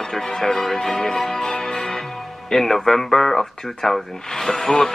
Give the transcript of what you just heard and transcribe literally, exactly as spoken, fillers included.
Counterterrorism Unit. In November of two thousand, the Philippines.